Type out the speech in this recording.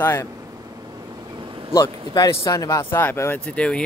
Look, it's about the sun outside, but what to do here?